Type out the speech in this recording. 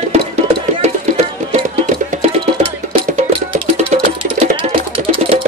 (no speech)